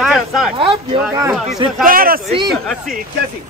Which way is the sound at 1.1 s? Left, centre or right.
Centre.